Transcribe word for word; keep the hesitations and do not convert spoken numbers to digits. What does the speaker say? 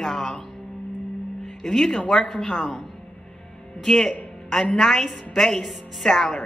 Y'all, if you can work from home, get a nice base salary.